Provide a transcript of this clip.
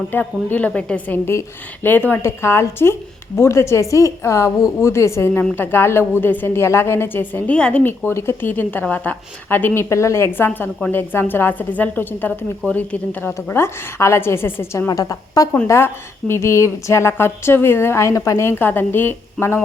ఉంటే ఆ కుండీలో పెట్టేసేయండి. లేదు అంటే కాల్చి బూడిద చేసి ఊదేసేయండి అనమాట. గాల్లో ఊదేసేయండి, ఎలాగైనా చేసేయండి. అది మీ కోరిక తీరిన తర్వాత, అది మీ పిల్లల ఎగ్జామ్స్ అనుకోండి, ఎగ్జామ్స్ రాసి రిజల్ట్ వచ్చిన తర్వాత మీ కోరిక తీరిన తర్వాత కూడా అలా చేసేసేయచ్చు అనమాట. తప్పకుండా ఇది చాలా ఖర్చు అయిన పనేం కాదండి. మనం.